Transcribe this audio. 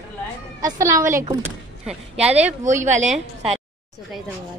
अस्सलाम वालेकुम। याद है वही वाले हैं सारे।